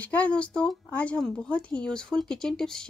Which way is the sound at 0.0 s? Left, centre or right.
Left.